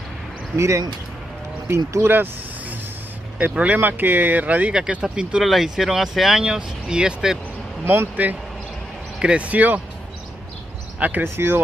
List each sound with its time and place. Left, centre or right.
0.6 s speech: right
3.3 s speech: centre
7.8 s speech: right
11.0 s speech: right
11.2 s speech: right